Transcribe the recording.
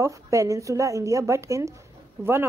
Of Peninsula India, but in one.